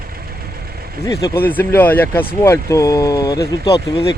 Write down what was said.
Звісно, коли земля як асфальт, то результату великого.